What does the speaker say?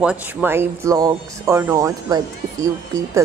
Watch my vlogs or not, but if you people